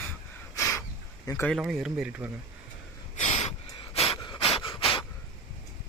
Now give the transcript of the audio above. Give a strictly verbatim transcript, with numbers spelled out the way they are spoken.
என் கையில் எறும்பு ஏறிட்டு பாருங்க.